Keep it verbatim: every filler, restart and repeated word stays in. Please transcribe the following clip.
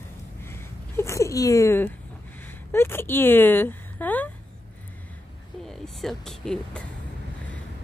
Look at you. Look at you. Huh? Yeah, you're so cute.